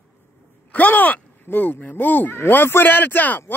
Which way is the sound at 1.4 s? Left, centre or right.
Left.